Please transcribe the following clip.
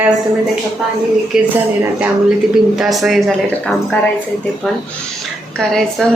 काय होतं माहिती आहे का, पाणी लिकेज झाले ना, त्यामुळे ती भिंत असं हे झाले. तर काम करायचं आहे, ते पण करायचं.